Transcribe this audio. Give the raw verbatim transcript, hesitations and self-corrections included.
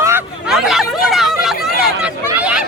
அவ்வளவு சூடு, அவ்வளவு சூடு.